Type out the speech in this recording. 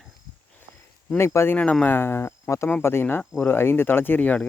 இன்றைக்கி பார்த்திங்கன்னா நம்ம மொத்தமாக பார்த்திங்கன்னா ஒரு 5 தலைச்சேரி ஆடுகள்.